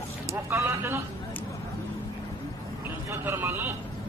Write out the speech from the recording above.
Mokala chana. Kyo tarmanu.